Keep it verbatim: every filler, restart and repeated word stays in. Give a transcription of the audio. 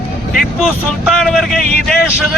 ಟಿಪ್ಪು ಸುಲ್ತಾನ್ ವರೆಗೆ ಈ ದೇಶದಲ್ಲಿ.